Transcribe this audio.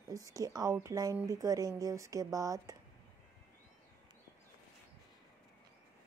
उसकी आउटलाइन भी करेंगे उसके बाद।